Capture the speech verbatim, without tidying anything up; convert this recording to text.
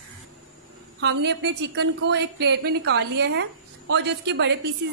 हमने अपने चिकन को एक प्लेट में निकाल लिया है और जो इसके बड़े पीसेस।